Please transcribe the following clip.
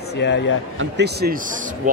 Yeah. And this is what.